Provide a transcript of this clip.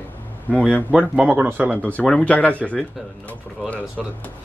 Muy bien. Bueno, vamos a conocerla entonces. Bueno, muchas gracias, ¿eh? No, por favor, a las órdenes.